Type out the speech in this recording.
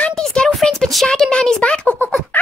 Andy's girlfriend's been shagging behind his back.